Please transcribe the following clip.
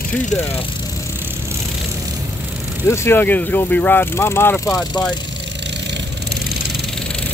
To death. This youngin is going to be riding my modified bike.